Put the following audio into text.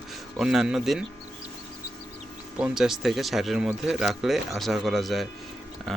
অন্যান্য দিন 50 থেকে 60-এর মধ্যে রাখলে আশা করা যায়।